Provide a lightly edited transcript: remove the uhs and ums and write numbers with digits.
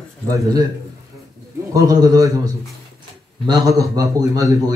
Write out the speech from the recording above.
בית הזה. כל חנוכת הבית הם עשו. מה אחר כך בא פורים? מה זה פורים?